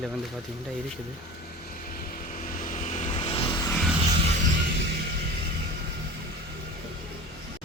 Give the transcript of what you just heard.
இதில் வந்து பார்த்தீங்கன்னா இருக்குது.